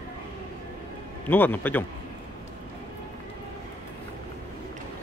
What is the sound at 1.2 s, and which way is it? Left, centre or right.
Speech, centre.